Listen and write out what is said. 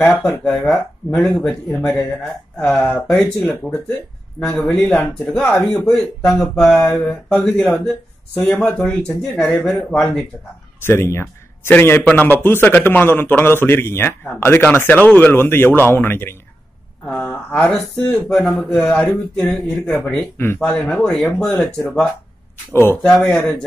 Paper தேவை, மெழுகுபத்தி, இது மாதிரியான பயிற்சிகளை கொடுத்து நாங்கள் வெளியில் அனுப்பிச்சிருக்கோம். அவங்க போய் தங்க பகுதியில் வந்து சுயமாக தொழில் செஞ்சு நிறைய பேர் வாழ்ந்துட்டு இருக்காங்க. சரிங்க, சரிங்க. இப்ப நம்ம புதுசா கட்டுமானம் ஒன்று தொடங்கதா சொல்லியிருக்கீங்க. அதுக்கான செலவுகள் வந்து எவ்வளவு ஆகும்னு நினைக்கிறீங்க? அரசு இப்ப நமக்கு அறிவித்து இருக்கிறபடி பாத்தீங்கன்னா ஒரு 80 லட்சம் ரூபாய் தேவையா இருந்துச்சு.